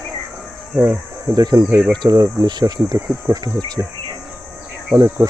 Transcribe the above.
হ্যাঁ, দেখেন ভাই, বাচ্চাটার নিঃশ্বাস নিতে খুব কষ্ট হচ্ছে, অনেক কষ্ট।